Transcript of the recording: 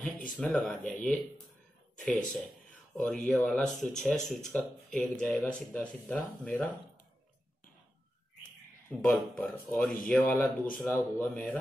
इसमें लगा दिया, ये फेस है। और ये वाला स्विच है, स्विच का एक जाएगा सीधा सीधा मेरा बल्ब पर, और ये वाला दूसरा हुआ मेरा।